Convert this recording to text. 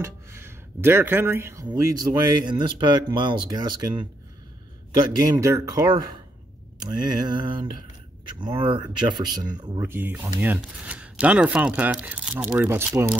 Derrick Henry leads the way in this pack. Myles Gaskin got game Derek Carr and Jermar Jefferson, rookie on the end. Down to our final pack. Not worried about spoiling.